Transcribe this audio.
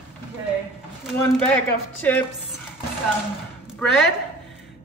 Okay, one bag of chips, some bread.